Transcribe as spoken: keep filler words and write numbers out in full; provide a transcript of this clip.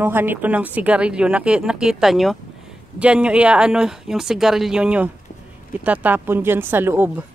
Anuhan ito ng sigarilyo. Naki- nakita nyo? Diyan nyo iaano yung sigarilyo nyo. Itatapon dyan sa loob.